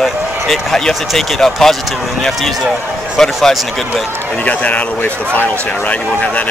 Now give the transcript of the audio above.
But you have to take it positively, and you have to use the butterflies in a good way. And you got that out of the way for the finals now, right? You won't have that.